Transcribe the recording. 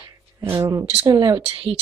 Just going to allow it to heat